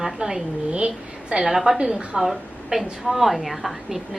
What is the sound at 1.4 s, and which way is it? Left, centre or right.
A woman's voice, centre.